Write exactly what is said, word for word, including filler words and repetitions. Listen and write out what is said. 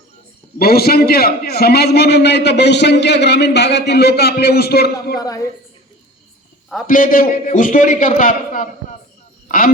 बहुसंख्य समाज म्हणून नाही तर बहुसंख्य ग्रामीण भागातील लोक आपले ऊसतोड कामगार आहेत, आपले ते ऊसतोडी करतात. आम-